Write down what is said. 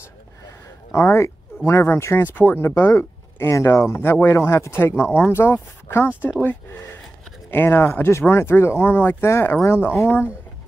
All right, whenever I'm transporting the boat, and that way I don't have to take my arms off constantly. And I just run it through the arm like that, around the arm.